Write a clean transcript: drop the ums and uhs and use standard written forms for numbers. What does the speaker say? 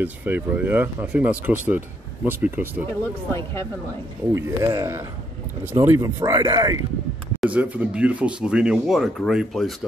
His favorite, yeah? I think that's custard. Must be custard. It looks like heavenly. Oh yeah. And it's not even Friday. Is it for the beautiful Slovenia. What a great place,